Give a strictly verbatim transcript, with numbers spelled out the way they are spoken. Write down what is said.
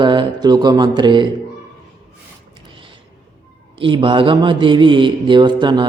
ತಿಳ್ಕೊಂಬಂತ್ರಿ. ಈ ಭಾಗಮ್ಮ ದೇವಿ ದೇವಸ್ಥಾನ.